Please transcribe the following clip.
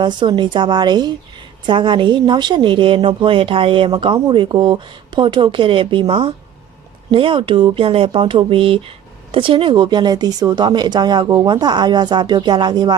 စွန့်နေကြပါတယ်။ကြားကနေနောက်ဆက်နေတဲ့နော်ဖောရဲ့ထားရဲ့မကောင်းမှုတွေကိုဖော်ထုတ်ခဲ့တဲ့ပြီးမှနှစ်ယောက်တူပြန်လဲပေါင်းထုတ်ပြီးတချင်းတွေကိုပြန်လဲတီဆိုသွားမယ့်အကြောင်းအရာကိုဝမ်းသာအားရစွာပြောပြလာခဲ့ပါ။